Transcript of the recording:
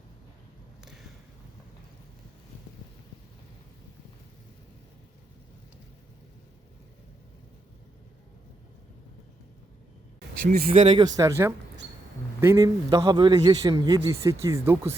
Şimdi size ne göstereceğim? Benim daha böyle yaşım 7, 8, 9,